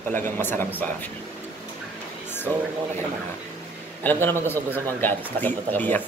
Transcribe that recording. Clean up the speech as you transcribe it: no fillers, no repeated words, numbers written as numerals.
Talagang masarap ba. So, ayan na. Alam ko naman gusto mo ang gatas. Biyak.